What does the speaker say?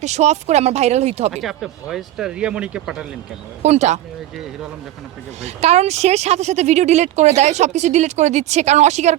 Show off করে আমার viral হইতে হবে। আচ্ছা, আপনি ভয়েসটা রিয়ামণিকে পাঠালেন কেন? কোনটা? আপনি ওই যে হিরো আলম যখন আপনাকে ভয়েস, কারণ সে সাথে সাথে ভিডিও ডিলিট করে দেয়, সবকিছু ডিলিট করে দিচ্ছে, কারণ অস্বীকার।